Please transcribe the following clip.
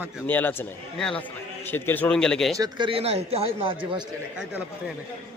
नेलाच नाही. न्यायलाच नाही. शेतकरी सोडून गेले काय? शेतकरी नाही, ते आहेत ना आजी बसलेले, काय त्याला पर्याय नाही.